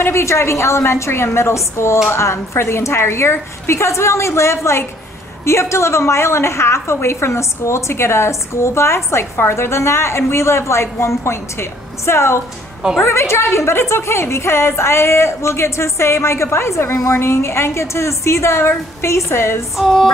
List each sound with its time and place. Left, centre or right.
0.0 s a woman's voice: left
17.1 s a woman's voice: left